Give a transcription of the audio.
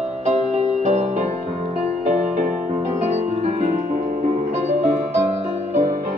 (no speech)